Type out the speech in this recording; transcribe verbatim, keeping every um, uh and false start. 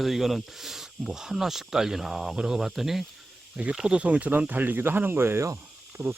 그래서 이거는 뭐 하나씩 달리나 그러고 봤더니 이게 포도송이처럼 달리기도 하는 거예요. 포도.